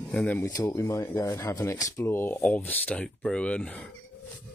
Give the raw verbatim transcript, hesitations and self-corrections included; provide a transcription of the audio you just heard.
And then we thought we might go and have an explore of Stoke Bruerne.